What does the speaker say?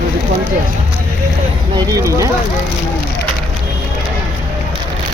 50। না, এটি না।